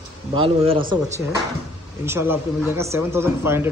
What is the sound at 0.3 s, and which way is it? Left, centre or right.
Speech, centre.